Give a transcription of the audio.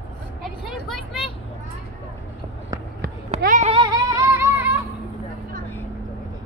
Can you push me?